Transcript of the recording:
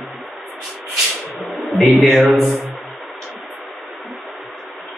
Details.